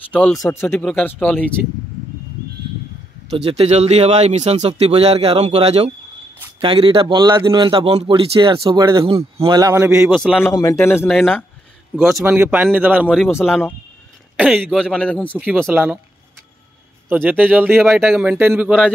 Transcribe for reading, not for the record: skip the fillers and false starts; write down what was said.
Stall, 67 ପ୍ରକାର stall ହେଇଛେ। ତ ଯେତେ ଜଲ୍ଦି ହେବା ଏଇ ମିଶନ ଶକ୍ତି ବଜାରକେ ଆରମ୍ଭ କରାଯାଉ, କାଏଁକରି ଇଟା ବନଲା ଦିନୁ ଏନ୍ତା ବନ୍ଦ ପଡ଼ିଛେ। ଆର୍ ସବୁଆଡ଼େ ଦେଖୁନ୍, ମଇଲା ମାନେ ବି ହେଇ ବସଲାନ, ମେଣ୍ଟେନାନ୍ସ ନାଇଁ ନା, ଗଛ ମାନକେ ପାନି ନି ଦେବାର, ମରି ବସଲାନ। ଏଇ ଗଛ ମାନେ ଦେଖୁନ୍, ଶୁଖି ବସଲାନ। ତ ଯେତେ ଜଲ୍ଦି ହେବା ଏଟାକେ ମେଣ୍ଟେନ୍ ବି କରାଯାଉ।